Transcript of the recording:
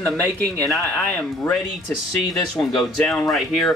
In the making, and I am ready to see this one go down right here.